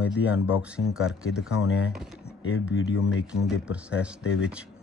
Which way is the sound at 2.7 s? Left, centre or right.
Left.